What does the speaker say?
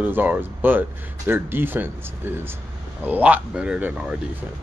As ours, but their defense is a lot better than our defense.